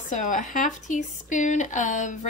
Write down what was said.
So a half teaspoon of